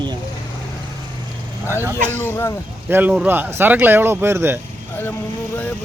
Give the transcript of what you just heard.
நாளைக்கு 700வாங்க. 700ரூவா. சரக்குல எவ்வளோ போயிடுது? அதில் 300ரூவாயே.